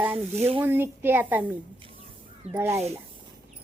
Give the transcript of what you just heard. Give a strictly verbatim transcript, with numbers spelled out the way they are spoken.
घेऊन निघते आता मी दळायला.